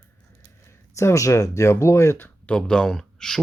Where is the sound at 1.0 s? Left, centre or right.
Left.